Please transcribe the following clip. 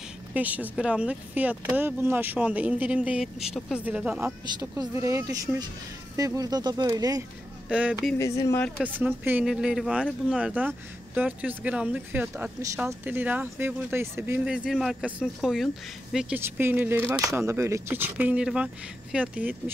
500 gramlık fiyatı. Bunlar şu anda indirimde 79 liradan 69 liraya düşmüş. Ve burada da böyle Binvezir markasının peynirleri var. Bunlar da 400 gramlık, fiyatı 66 lira. Ve burada ise Binvezir markasının koyun ve keçi peynirleri var. Şu anda böyle keçi peyniri var. Fiyatı